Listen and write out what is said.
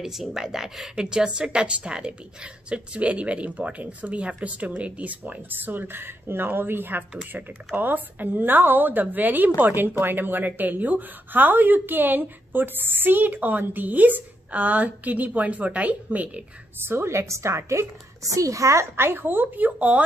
Medicine by that. It's just a touch therapy. So it's very, very important. So we have to stimulate these points. So now we have to shut it off. And now the very important point, I'm going to tell you how you can put seed on these kidney points what I made it. So let's start it. See, I hope you all